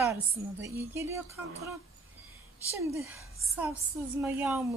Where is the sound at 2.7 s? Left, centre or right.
Centre.